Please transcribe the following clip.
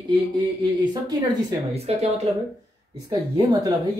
A A A, सबकी energy same है। इसका क्या मतलब है? इसका ये मतलब है।